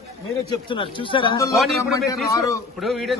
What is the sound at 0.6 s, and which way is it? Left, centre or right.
Speech, centre.